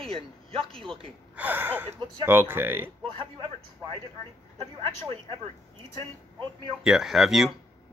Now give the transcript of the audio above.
And yucky looking. Oh, it looks yucky. Okay. Well, have you ever tried it, Ernie? Have you actually ever eaten oatmeal? Yeah, have you?